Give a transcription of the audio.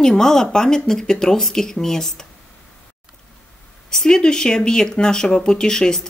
Немало памятных петровских мест. Следующий объект нашего путешествия.